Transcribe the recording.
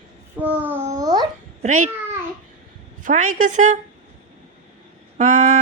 Four. Right. Five. Five कसं?